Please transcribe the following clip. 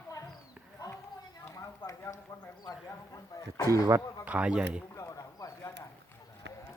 ที่วัดผาใหญ่